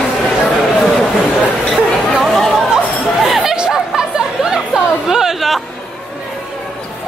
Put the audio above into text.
Non, non, non, non! Et genre, ça s'en va, genre!